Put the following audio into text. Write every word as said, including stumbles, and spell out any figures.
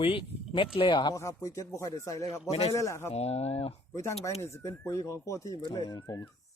ปุ๋ยเม็ดเลยเหรอครับ บ่ครับปุ๋ยเก็ดบ่ค่อยได้ใส่เลยครับบ่ ไม่ได้ ใส่เลยแหละครับ อ๋อ ปุ๋ยทางใบนี่สิเป็นปุ๋ยของโฟที่หมดเลย อ๋อผม